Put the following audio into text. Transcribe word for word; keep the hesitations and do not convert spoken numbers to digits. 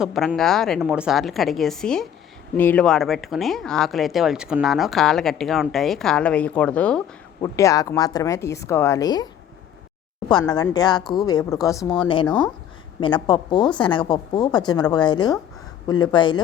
శుభ్రంగా రెండు మూడు సార్లు కడిగేసి నీళ్లు వాడబెట్టుకుని ఆకులు అయితే వలుచుకున్నాను. కాళ్ళు గట్టిగా ఉంటాయి, కాళ్ళు వేయకూడదు, ఉట్టి ఆకు మాత్రమే తీసుకోవాలి. పొన్నగంటి ఆకు వేపుడు కోసము నేను మినపప్పు, శనగపప్పు, పచ్చిమిరపకాయలు, ఉల్లిపాయలు.